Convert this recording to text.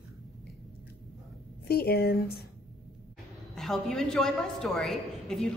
The end. I hope you enjoyed my story. If you'd